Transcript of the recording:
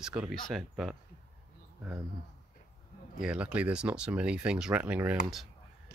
It's got to be said, but yeah, luckily there's not so many things rattling around.